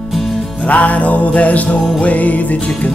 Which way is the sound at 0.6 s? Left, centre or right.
Left.